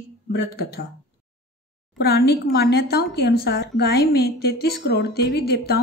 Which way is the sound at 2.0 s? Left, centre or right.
Left.